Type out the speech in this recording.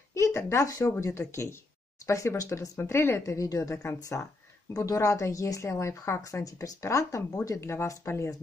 И тогда все будет окей. Спасибо, что досмотрели это видео до конца. Буду рада, если лайфхак с антиперспирантом будет для вас полезным.